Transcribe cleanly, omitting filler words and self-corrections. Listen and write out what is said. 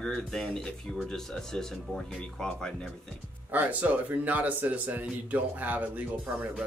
Than if you were just a citizen born here, you qualified and everything. All right, so if you're not a citizen and you don't have a legal permanent